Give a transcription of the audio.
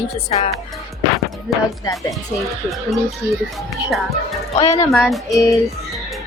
Siya sa vlog natin sa YouTube. Kundi si Siya. O kaya naman is